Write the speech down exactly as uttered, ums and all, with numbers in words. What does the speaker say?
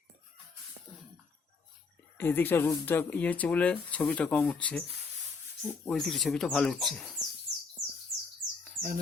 এদিকটা রোদটা ইয়ে হচ্ছে বলে ছবিটা কম উঠছে, ওই দিকটা ছবিটা ভালো উঠছে।